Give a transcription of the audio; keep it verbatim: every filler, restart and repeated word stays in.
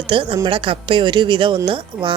നമ്മുടെ കപ്പ ഒരുവിധം ഒന്ന്.